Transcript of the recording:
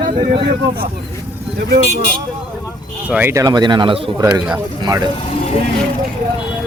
So ஹைட்டெல்லாம் பார்த்தீங்கன்னா நல்லா சூப்பராக இருக்குங்க மாடு.